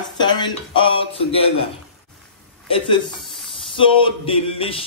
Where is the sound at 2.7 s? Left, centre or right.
Centre.